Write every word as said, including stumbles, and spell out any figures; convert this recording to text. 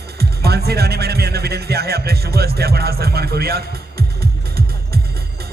Mansi Rane madam यांना विनंती आहे, आपल्या शुभ हस्ते आपण हा सन्मान करूयात.